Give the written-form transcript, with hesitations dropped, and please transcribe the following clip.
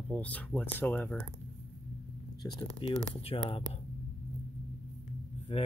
Whatsoever. Just a beautiful job.